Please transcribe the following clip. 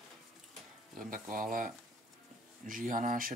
Potom takováhle žíhaná.